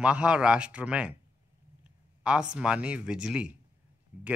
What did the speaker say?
महाराष्ट्र में आसमानी बिजली।